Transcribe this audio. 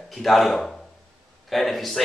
기다려. Okay, and if you say